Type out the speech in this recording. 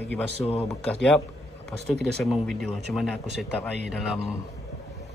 Pergi basuh bekas jap. Lepas tu kita sambung video macam mana aku set up air dalam.